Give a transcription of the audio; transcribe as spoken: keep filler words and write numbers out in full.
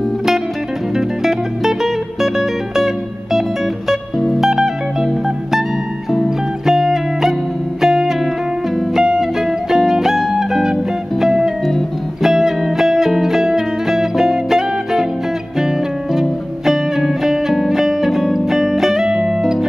(no speech)